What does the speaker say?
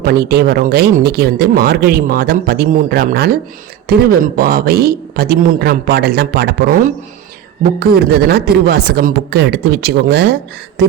பண்ணிகிட்டே வரோங்க. இன்றைக்கி வந்து மார்கழி மாதம் 13ஆம் நாள் திருவெம்பாவை 13ஆம் பாடல் தான் பாட போகிறோம். புக்கு இருந்ததுன்னா திருவாசகம் புக்கை எடுத்து வச்சுக்கோங்க.